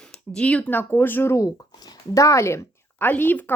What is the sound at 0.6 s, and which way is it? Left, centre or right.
Speech, left.